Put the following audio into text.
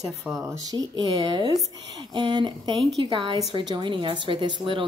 Beautiful she is. And thank you guys for joining us for this little